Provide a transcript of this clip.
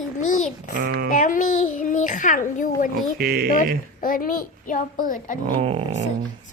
มีด เออ แล้วมีนี่ขังอยู่อันนี้ โอเค รถไม่ยอมเปิดอัน โอ้ นี้